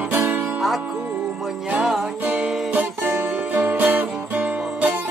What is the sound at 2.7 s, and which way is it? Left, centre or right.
Music, centre.